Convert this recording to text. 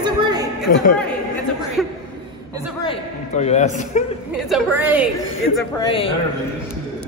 It's a prank. It's a prank. It's a prank. It's a prank. Throw your ass. It's a prank. It's a prank.